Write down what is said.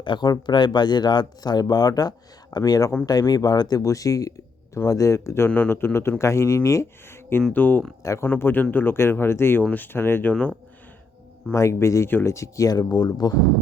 এখন প্রায় বাজে রাত 12:30। আমি এরকম টাইমেই বানাতে বসি তোমাদের জন্য নতুন নতুন কাহিনী নিয়ে, কিন্তু এখনও পর্যন্ত লোকের ঘরেতে এই অনুষ্ঠানের জন্য মাইক বেজেই চলেছে, কি আর বলবো।